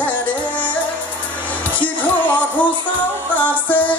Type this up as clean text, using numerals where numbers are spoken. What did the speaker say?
เด้ คิดฮอดผู้สาวปากเซ